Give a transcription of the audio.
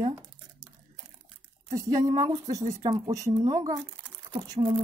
То есть я не могу сказать, что здесь прям очень много, кто к чему.